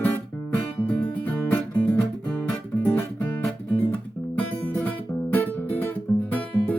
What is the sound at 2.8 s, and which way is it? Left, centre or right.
Music, left.